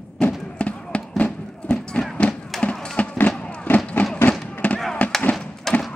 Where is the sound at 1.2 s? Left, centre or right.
Centre.